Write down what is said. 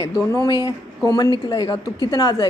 दोनों में है, कॉमन निकलेगा तो कितना आ जाएगा?